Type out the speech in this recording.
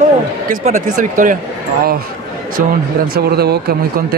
¿Qué es para ti esta victoria? Oh, es un gran sabor de boca, muy contento.